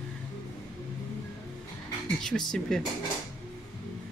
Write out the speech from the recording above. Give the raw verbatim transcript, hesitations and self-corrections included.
Ничего себе.